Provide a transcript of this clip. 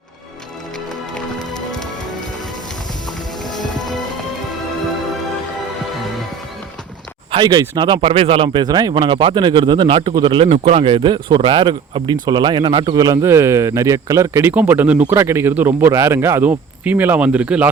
Hi guys, நான் தான் பர்வேஸ் ஆலம் பேசுகிறேன். இப்போ நாங்கள் பார்த்து நிற்கிறது வந்து நாட்டுக்குதிரையில் நுக்குறாங்க இது. ஸோ ரேர் அப்படின்னு சொல்லலாம். ஏன்னா நாட்டுக்குதிரை வந்து நிறைய கலர் கிடைக்கும், பட் வந்து நுக்குரா கிடைக்கிறது ரொம்ப ரேருங்க. அதுவும் ஃபீமேலாக வந்திருக்கு.